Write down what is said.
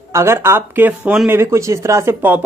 अगर आपके फ़ोन में भी कुछ इस तरह से पॉपअप